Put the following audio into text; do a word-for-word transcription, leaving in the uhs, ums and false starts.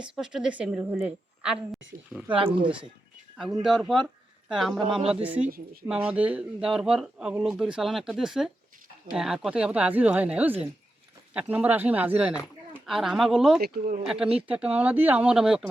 স্পষ্ট দেখছি আমি রুহুলের। আর তারা আগুন দিয়েছে। আগুন দেওয়ার পর তাই আমরা মামলা দিছি। মামলা দিয়ে- দেওয়ার পর অগর লোক ধরে চালান একটা দিয়েছে। হ্যাঁ, আর কথাই আপাতত হাজির হয় নাই, বুঝছেন? এক নম্বর আসামি হাজির হয় নাই। আর আমাকে লোক একটা মিথ্যা একটা মামলা দিয়ে আমার নামে একটা।